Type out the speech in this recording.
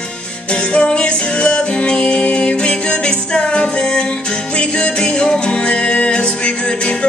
As long as you love me, we could be starving, we could be homeless, we could be broke.